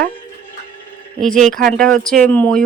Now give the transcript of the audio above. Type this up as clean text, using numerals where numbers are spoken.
এই যে এখানটা হচ্ছে।